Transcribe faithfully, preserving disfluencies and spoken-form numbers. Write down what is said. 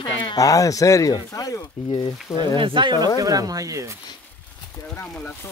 Ah, ¿en serio? Y esto es un ensayo lo quebramos ayer. Quebramos la.